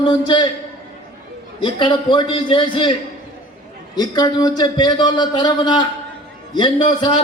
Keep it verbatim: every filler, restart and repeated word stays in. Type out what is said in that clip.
నుంచి ఇక్కడ పోటీ చేసి ఇక్కడి నుంచి పేదోళ్ళ తరఫున ఎన్నోసార్లు.